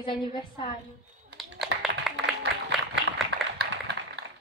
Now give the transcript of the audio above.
Aniversário.